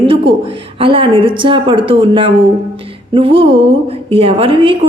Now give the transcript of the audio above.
ఎందుకు అలా నిరుత్సాహపడుతూ ఉన్నావు? నువ్వు ఎవరివి?